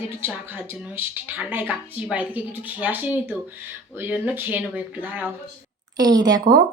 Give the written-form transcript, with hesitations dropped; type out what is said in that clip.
একটু চা খাওয়ার জন্য ঠান্ডায় কাঁপছি, বাড়ি থেকে কিছু খেয়ে আসিনি তো, ওই জন্য খেয়ে নেবো একটু, দাঁড়াও। এই দেখো।